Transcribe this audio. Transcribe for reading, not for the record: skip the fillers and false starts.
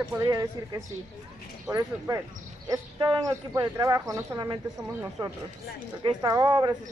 Se podría decir que sí. Por eso, bueno, es todo un equipo de trabajo, no solamente somos nosotros, porque esta obra se